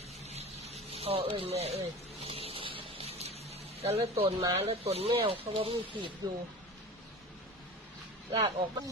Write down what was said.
พ่อเอ้ยแม่เอ้ย ก็เลยตนหมาเลยตนแมว เขาบ่มีขีบอยู่ ลากออกมา